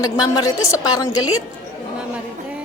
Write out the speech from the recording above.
Nagmamarites o parang galit? Nagmamarites.